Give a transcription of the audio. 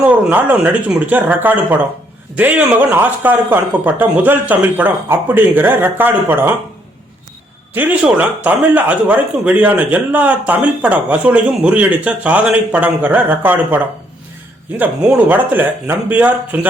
200 நாள்ல நடிச்சு முடிச்ச ரெக்கார்டு படம். தெய்வமகன் ஆஸ்காருக்கு அனுப்பப்பட்ட முதல் தமிழ் படம் அப்படிங்கிற ரெக்கார்டு படம். திரிசூலம் தமிழ்ல அது வரைக்கும் வெளியான எல்லா தமிழ் பட வசூலையும் முறியடித்த சாதனை படம்ங்கிற ரெக்கார்டு படம். இந்த 3 படத்துல நம்பியார், சுந்தர.